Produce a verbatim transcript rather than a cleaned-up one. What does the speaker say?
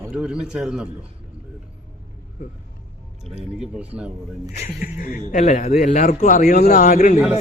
അവരൊരുമിച്ചായിരുന്നല്ലോ രണ്ടുപേരും. എടാ, എനിക്ക് പ്രശ്നമാവും ഇനി. അല്ല, അത് എല്ലാവർക്കും അറിയണമെന്നൊരു ആഗ്രഹമുണ്ട്.